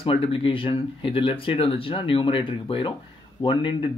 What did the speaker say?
Multiplication. இது left side வந்துச்சுன்னா நியூமரேட்டருக்கு போயிடும். 1 into.